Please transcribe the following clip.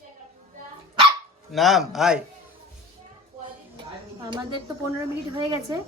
নাম আয়। আমাদের তো 15 মিনিট হয়ে গেছে।